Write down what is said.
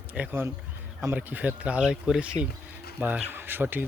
এখন আমরা কি ফেতরা আদায় করেছি বা সঠিক।